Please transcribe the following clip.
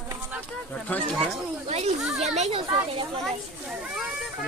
Yaklaşma. Böyle yemeye çalışıyor telefonu.